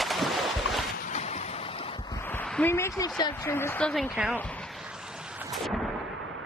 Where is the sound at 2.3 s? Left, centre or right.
Centre.